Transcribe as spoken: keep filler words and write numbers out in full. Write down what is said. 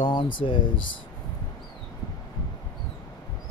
Bronzes.